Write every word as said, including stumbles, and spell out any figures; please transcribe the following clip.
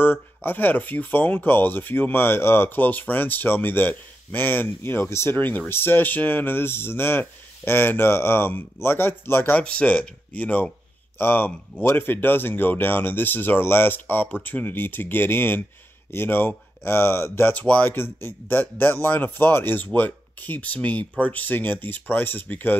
I've had a few phone calls. A few of my uh, close friends tell me that, man, you know, considering the recession and this and that, and uh, um, like I like I've said, you know, um, what if it doesn't go down and this is our last opportunity to get in? You know, uh, that's why I can that that line of thought is what keeps me purchasing at these prices, because